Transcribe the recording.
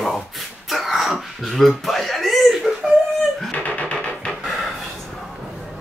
Oh putain, je veux pas y aller, je veux pas y aller.